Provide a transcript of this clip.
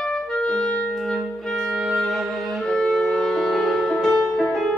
(no speech)